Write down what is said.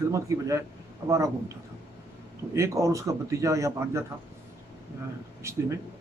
खिदमत की बजाय आवारा घूमता था। तो एक और उसका भतीजा या भांजा था रिश्ते में।